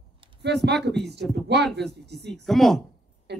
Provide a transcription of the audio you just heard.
First Maccabees chapter 1 verse 56. Come on. And